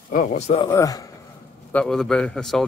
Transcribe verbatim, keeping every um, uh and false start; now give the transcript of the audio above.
Oh, what's that there? That was a bit a soldier.